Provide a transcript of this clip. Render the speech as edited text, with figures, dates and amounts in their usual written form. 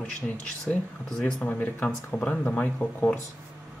Наручные часы от известного американского бренда Michael Kors.